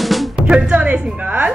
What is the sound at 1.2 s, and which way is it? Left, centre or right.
Speech, right.